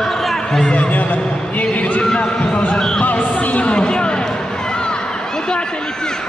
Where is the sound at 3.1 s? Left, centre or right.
Left.